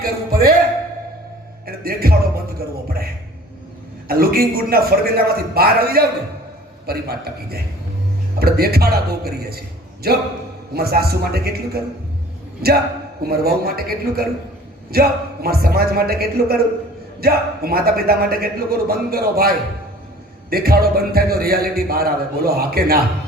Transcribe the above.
કરવું પડે, એને દેખાડો બંધ કરવો પડે. આ લુકિંગ ગુડના ફોર્મ્યુલામાંથી બહાર આવી જાવ ને, પરિવાર ટકી જાય. આપણે દેખાડા બહુ કરીએ છીએ. જો હું મારા સાસુ માટે કેટલું કરું, જો હું મારા વહુ માટે કેટલું કરું, જો હું મારા સમાજ માટે કેટલું કરું, જો હું માતા પિતા માટે કેટલું કરું. બંધ કરો ભાઈ. દેખાડો બંધ થાય તો રિયાલિટી બહાર આવે. બોલો, હા કે ના?